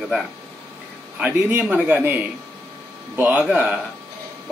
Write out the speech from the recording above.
కదా. అడీనియం అనగానే బాగా.